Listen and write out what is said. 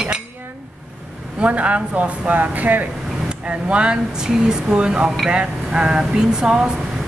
Onion, 1 ounce of carrot, and 1 teaspoon of red bean sauce.